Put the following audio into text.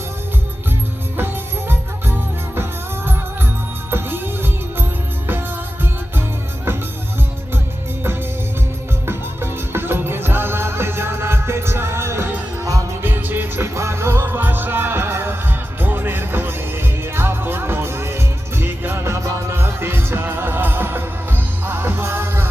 হয়েছে দেখা তোর আমার, দিলি মনটাকে কেমন করে। তোকে জানাতে জানাতে চাই আমি বেঁচেছি ভালোবাসা, মনের কোণে আপন মনে ঠিকানা বানাতে চাই। আমার।